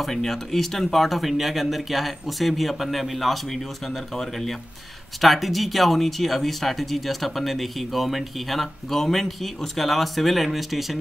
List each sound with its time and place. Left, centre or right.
0.1 s speech: centre